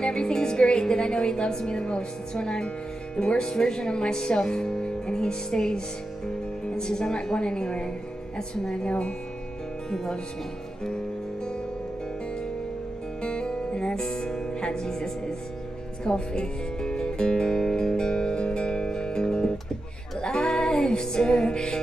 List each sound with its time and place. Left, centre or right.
0.0 s music: left
3.2 s speech: centre
6.8 s speech: centre
13.2 s music: left